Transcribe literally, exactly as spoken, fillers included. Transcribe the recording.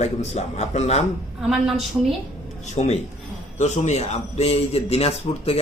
ওয়ালাইকুম আসসালাম। আপনার নাম? আমার নাম সুমি। সুমি। তো সুমি, আপনি এই যে দিনাজপুর থেকে।